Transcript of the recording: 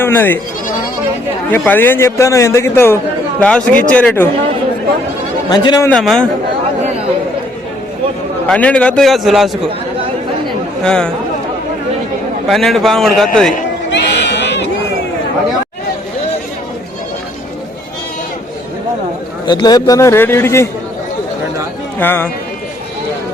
ఉన్నది. ఇక 15 చెప్తాను, ఎంతకి ఇస్తావు లాస్ట్కి ఇచ్చే రేటు? మంచిగానే ఉందమ్మా. 12 వస్తుంది కాదు లాస్ట్కు. 12 13 వస్తుంది. ఎట్లా చెప్తాను రేటు వీడికి?